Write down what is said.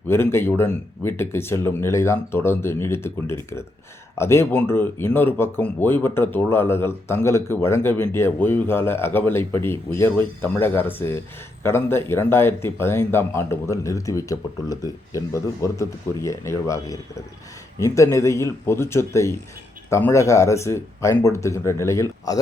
வெறுங்கையுடன் வீட்டுக்கு செல்லும் நிலைதான் தொடர்ந்து நீடித்து கொண்டிருக்கிறது. அதேபோன்று இன்னொரு பக்கம் ஓய்வு பெற்ற தொழிலாளர்கள் தங்களுக்கு வழங்க வேண்டிய ஓய்வுகால அகவிலைப்படி உயர்வை தமிழக அரசு கடந்த 2015ஆம் ஆண்டு முதல் நிறுத்தி வைக்கப்பட்டுள்ளது என்பது வருத்தத்துக்குரிய நிகழ்வாக இருக்கிறது. இந்த நிலையில் பொதுச்சொத்தை தமிழக அரசு பயன்படுத்துகின்ற நிலையில்.